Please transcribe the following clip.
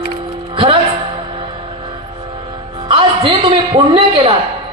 खरंच आज जे तुम्ही पुण्य केला.